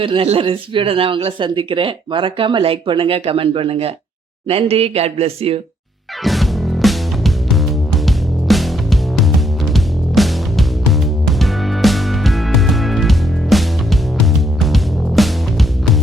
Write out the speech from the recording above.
ஒரு நல்ல ரெசிபியோட நான் உங்களை சந்திக்கிறேன். மறக்காமல் லைக் பண்ணுங்கள், கமெண்ட் பண்ணுங்கள். நன்றி. God bless you.